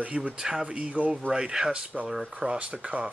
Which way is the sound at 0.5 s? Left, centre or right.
Centre.